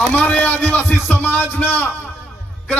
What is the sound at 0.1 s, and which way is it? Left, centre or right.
Music, left.